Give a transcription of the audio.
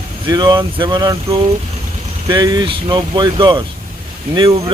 01712239010 new.